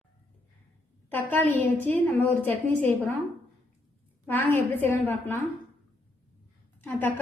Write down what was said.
தக்காளியை வச்சு நம்ம ஒரு சட்னி செய்ய போகிறோம். வாங்க எப்படி செய்யலாம்னு பார்க்கலாம். நான் தக்காளி.